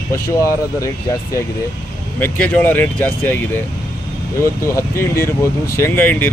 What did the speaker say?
ಪಶು ಆಹಾರದ ರೇಟ್ ಜಾಸ್ತಿ ಆಗಿದೆ, ಮೆಕ್ಕೆಜೋಳ ರೇಟ್ ಜಾಸ್ತಿ ಆಗಿದೆ. ಇವತ್ತು ಹತ್ತಿ ಹಿಂಡಿ ಇರ್ಬೋದು, ಶೇಂಗಾ ಹಿಂಡಿ.